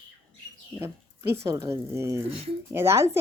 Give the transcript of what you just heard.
எப்படி சொல்கிறது? ஏதாவது.